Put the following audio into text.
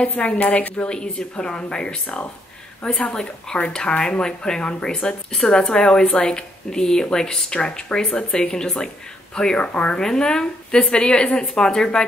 It's magnetic, really easy to put on by yourself. I always have like a hard time like putting on bracelets, so that's why I always like the like stretch bracelets, so you can just like put your arm in them. This video isn't sponsored by